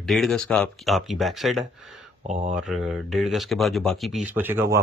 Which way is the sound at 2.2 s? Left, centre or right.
Right.